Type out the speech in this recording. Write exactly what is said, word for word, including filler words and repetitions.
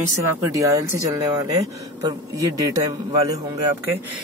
सिर्फ आपके D R L से चलने वाले हैं, पर ये डे टाइम वाले होंगे आपके।